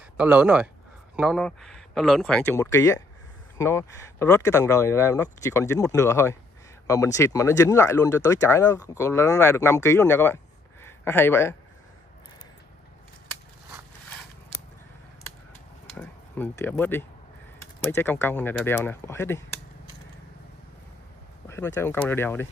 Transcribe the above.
Nó lớn rồi, nó lớn khoảng chừng 1 ký ấy. Nó rớt cái tầng rời ra, nó chỉ còn dính một nửa thôi. Và mình xịt mà nó dính lại luôn cho tới trái nó ra được 5 ký luôn nha các bạn. Nó hay vậy. Mình tỉa bớt đi. Mấy trái cong cong này đèo đèo nè, bỏ hết đi. Bỏ hết mấy trái cong cong đèo đèo đi.